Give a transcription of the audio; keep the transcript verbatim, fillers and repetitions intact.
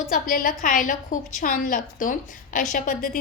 तोच आपल्याला खायला खूप छान लागतो. अशा पद्धतीने.